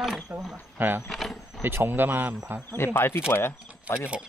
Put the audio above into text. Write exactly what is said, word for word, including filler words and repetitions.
嚟數係嘛？係啊，你重噶嘛，唔怕。你擺啲過嚟啊，擺啲蠔。